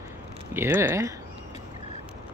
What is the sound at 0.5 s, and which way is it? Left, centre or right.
Speech, centre.